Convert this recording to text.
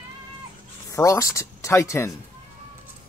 Frost Titan.